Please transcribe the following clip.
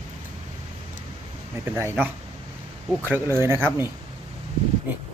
ไม่เป็นไรเนาะ อู้เครอะเลยนะครับนี่ นี่